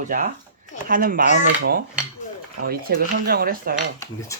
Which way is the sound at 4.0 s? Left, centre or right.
Centre.